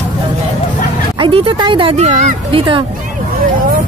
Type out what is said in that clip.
Ay, dito tayo, Daddy, ah. Dito.